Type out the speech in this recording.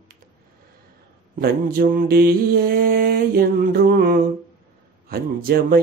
நஞ்சுண்டியே என்றும் அஞ்சமை.